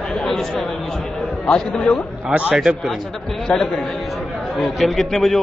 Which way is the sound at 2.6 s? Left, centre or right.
Centre.